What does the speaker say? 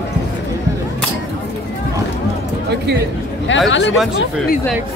Okay, er hat alle getroffen, die sechs.